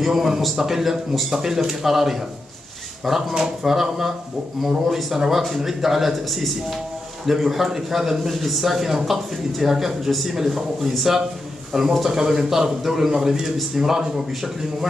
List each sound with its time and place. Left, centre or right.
0.0 s a man's voice: centre
3.3 s speech: right
3.7 s speech: centre
10.9 s a man's voice: centre